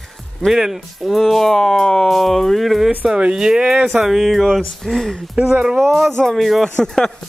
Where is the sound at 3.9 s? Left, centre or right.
Centre.